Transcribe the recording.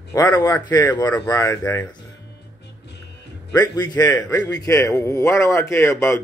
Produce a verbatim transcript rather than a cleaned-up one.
Why do I care about a Bryan Danielson? Make me care. Make me care. Why do I care about